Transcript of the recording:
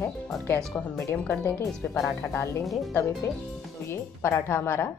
है और गैस को हम मीडियम कर देंगे। इस पे पराठा डाल लेंगे तवे पे। तो ये पराठा हमारा